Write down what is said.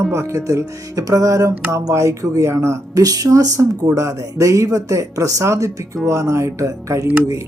വാക്യത്തിൽ ഇപ്രകാരം നാം വായിക്കുകയാണ്: വിശ്വാസം കൂടാതെ ദൈവത്തെ പ്രസാദിപ്പിക്കുവാനായിട്ട് കഴിയുകയില്ല.